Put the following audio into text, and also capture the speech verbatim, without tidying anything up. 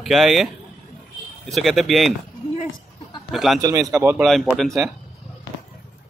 क्या है ये? इसे कहते हैं बियन। मिथिलांचल में इसका बहुत बड़ा इंपॉर्टेंस है।